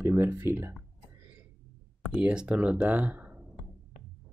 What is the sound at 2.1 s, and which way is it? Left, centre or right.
Speech, centre.